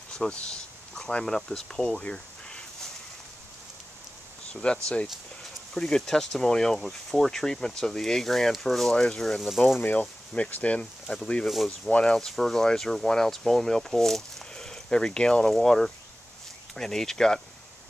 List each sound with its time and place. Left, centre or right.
0.1 s speech: centre
4.5 s speech: left
5.0 s a sound: centre
5.8 s speech: centre
9.4 s speech: centre
9.9 s speech: left
11.1 s speech: centre
11.4 s speech: centre
11.9 s speech: centre
12.2 s speech: centre